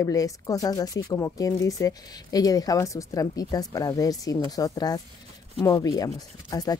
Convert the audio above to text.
Cosas así, como quien dice, ella dejaba sus trampitas para ver si nosotras movíamos. Hasta